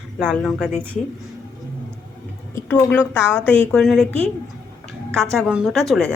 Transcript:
লাল লঙ্কা দিচ্ছি। একটু ওগুলো তাওয়াতে করে নিলে কি কাঁচা গন্ধটা চলে যায়।